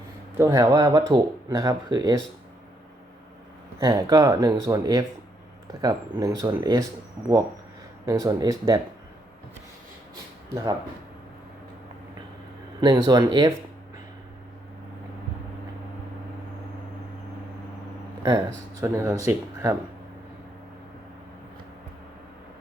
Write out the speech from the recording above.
จงหาว่าวัตถุนะครับคือ S ก็ 1 ส่วน f เท่ากับ 1 ส่วน s บวก 1 ส่วน s dash นะครับ 1 ส่วน f ส่วน 1 ส่วน 10ครับ